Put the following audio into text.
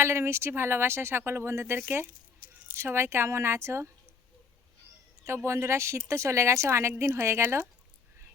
সকালের মিষ্টি ভালোবাসা সকল বন্ধুদেরকে। সবাই কেমন আছো? তো বন্ধুরা, শীত তো চলে গেছে, অনেক দিন হয়ে গেল।